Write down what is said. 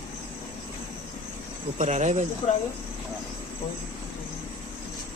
ऊपर आ रहा है भाई। ऊपर आ गया।